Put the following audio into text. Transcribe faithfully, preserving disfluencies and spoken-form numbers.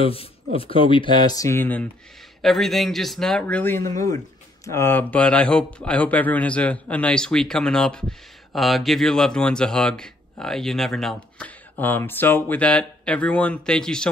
Of, of Kobe passing and everything, just not really in the mood. Uh, but I hope I hope everyone has a, a nice week coming up. Uh, give your loved ones a hug. Uh, you never know. Um, so with that, everyone, thank you so